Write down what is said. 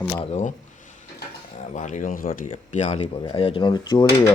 မဆုံးဘာလေးလုံးဆိုတော့ဒီအပြားလေးပေါ့ဗျာ။အဲတော့ကျွန်တော်တို့ကြိုးလေးရော။